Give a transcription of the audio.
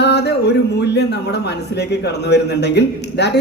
ഒരു മൂല്യം നമ്മുടെ മനസ്സിലേക്ക് കടന്നു വരുന്നുണ്ടെങ്കിൽ ദാറ്റ്.